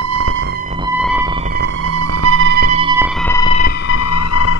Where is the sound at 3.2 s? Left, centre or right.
Centre.